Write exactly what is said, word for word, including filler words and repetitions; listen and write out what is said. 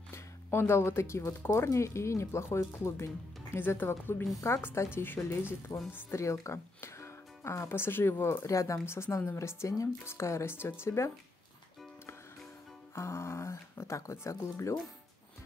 Он дал вот такие вот корни и неплохой клубень. Из этого клубенька, кстати, еще лезет вон стрелка. А, посажу его рядом с основным растением, пускай растет себя. А, вот так вот заглублю.